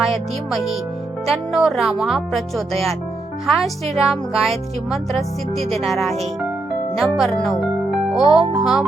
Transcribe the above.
धीमहि तन्नो रामः प्रचोदयात. हा श्रीराम गायत्री मंत्र सिद्धी देणार आहे. नंबर 9, ओम हम.